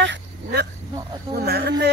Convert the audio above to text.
Na. No, atuh. Kunaon?